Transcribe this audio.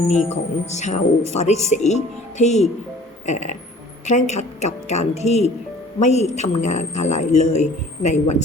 ณีของชาวฟาริสีที่ เคร่งครัดกับการที่ไม่ทำงานอะไรเลยในวัน